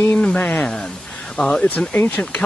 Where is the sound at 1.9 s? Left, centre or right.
Left.